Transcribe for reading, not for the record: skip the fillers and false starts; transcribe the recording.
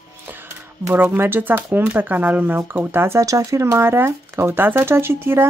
Vă rog, mergeți acum pe canalul meu, căutați acea filmare, căutați acea citire.